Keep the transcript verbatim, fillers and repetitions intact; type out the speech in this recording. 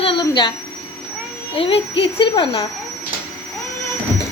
Alalım gel. Evet, getir bana.